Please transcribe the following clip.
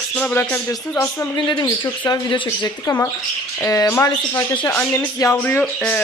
Kısmına bırakabilirsiniz. Aslında bugün dediğim gibi çok güzel bir video çekecektik ama maalesef arkadaşlar annemiz yavruyu